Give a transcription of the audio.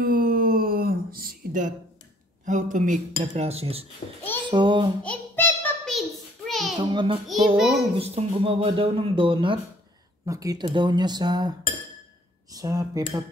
You see that how to make the process. So, In Peppa Pig's friend. Itong anak ko, oh, gustong gumawa daw ng donut. Nakita daw niya sa Peppa.